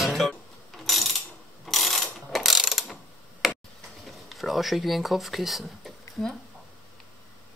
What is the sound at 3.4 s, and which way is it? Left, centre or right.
Tick-tock, centre.